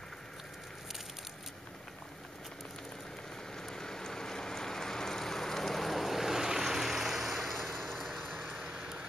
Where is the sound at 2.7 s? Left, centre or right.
Centre.